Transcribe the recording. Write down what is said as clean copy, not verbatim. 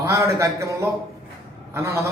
మహానాడు కార్యక్రమంలో అన్న.